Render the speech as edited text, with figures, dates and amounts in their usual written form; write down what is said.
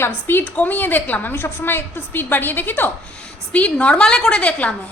Speed কমিয়ে দেখলাম, আমি সবসময় একটু স্পিড বাড়িয়ে দেখি তো, স্পিড নর্মালে করে দেখলাম।